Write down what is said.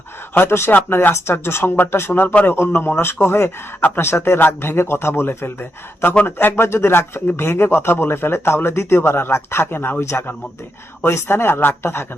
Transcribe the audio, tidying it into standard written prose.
হয়তো সে আপনার এই আশ্চর্য সংবাদটা শোনার পরে অন্য মনস্ক হয়ে আপনার সাথে রাগ ভেঙে কথা বলে ফেলবে। তখন একবার যদি রাগ ভেঙে কথা বলে ফেলে, তাহলে দ্বিতীয়বার আর রাগ থাকে না ওই জায়গার মধ্যে, ওই স্থানে আর রাগটা থাকে না।